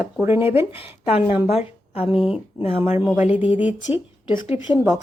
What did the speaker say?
করে নেবেন। তার নাম্বার আমি আমার মোবাইলে দিয়ে দিচ্ছি, ডিসক্রিপশন বক্স।